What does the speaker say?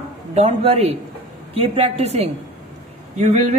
Don't worry, keep practicing. You will be